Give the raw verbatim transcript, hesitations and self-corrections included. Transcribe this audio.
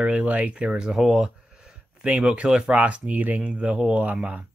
I really like. There was a whole thing about Killer Frost needing the whole um uh,